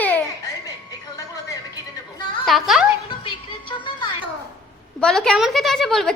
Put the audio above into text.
টাকা বলো কেমন খেতে আছে বলবে।